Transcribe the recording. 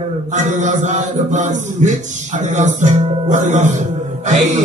I think outside the box, bitch. I think outside. I think outside. Hey.